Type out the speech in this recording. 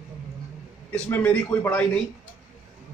इसमें मेरी कोई बड़ाई नहीं।